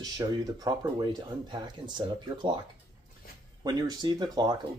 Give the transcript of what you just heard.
To show you the proper way to unpack and set up your clock. When you receive the clock, it will